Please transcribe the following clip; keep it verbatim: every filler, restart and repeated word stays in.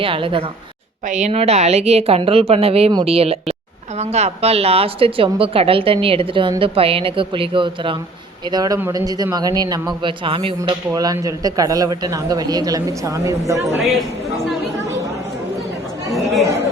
அழுகை தான். பையனோட அழுகையை கண்ட்ரோல் பண்ணவே முடியலை. அவங்க அப்பா லாஸ்ட்டு சொம்பு கடல் தண்ணி எடுத்துகிட்டு வந்து பையனுக்கு குளிக்க ஊற்றுறாங்க. இதோட முடிஞ்சுது மகனே, நம்ம இப்போ சாமி கும்பிட போகலான்னு சொல்லிட்டு கடலை விட்டு நாங்கள் வெளியே கிளம்பி சாமி கும்பிட போகிறோம்.